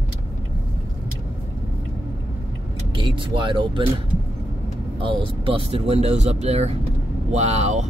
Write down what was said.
Gates wide open. All those busted windows up there. Wow.